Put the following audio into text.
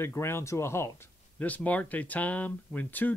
Ground to a halt. This marked a time when two